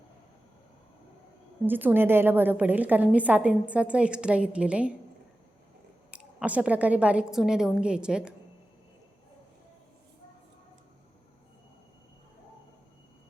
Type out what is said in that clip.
म्हणजे चुन्या द्यायला बरं पडेल, कारण मी 7 इंचाचं एक्स्ट्रा घेतलेलं आहे. अशा प्रकारे बारीक चुन्या देऊन घ्यायचे आहेत.